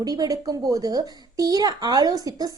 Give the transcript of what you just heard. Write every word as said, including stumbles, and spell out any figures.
முடிவெடுக்கும் போது தீர ஆலோசித்து.